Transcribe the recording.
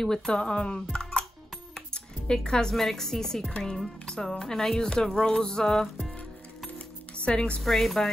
With the It Cosmetics CC cream. So, and I use the Rosa setting spray by